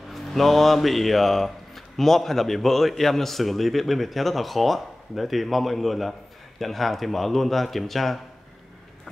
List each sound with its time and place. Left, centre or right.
0.1 s a man's voice: centre